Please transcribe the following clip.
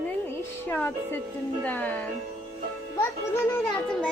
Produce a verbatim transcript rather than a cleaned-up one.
İnşaat setinden. Bak bunu ne yaptım ben.